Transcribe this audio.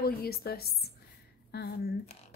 We'll use this.